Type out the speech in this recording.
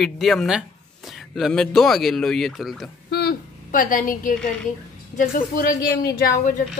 पीट दी हमने। ले मैं दो आगे लो ये चलते। पता नहीं क्या कर दी। जब तक पूरा गेम नहीं जाओगे जब।